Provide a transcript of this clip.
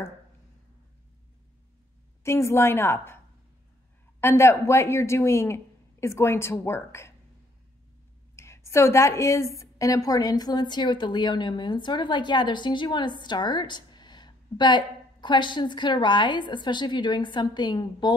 Things line up and that what you're doing is going to work. So that is an important influence here with the Leo new moon. Sort of like, yeah, there's things you want to start, but questions could arise, especially if you're doing something bold.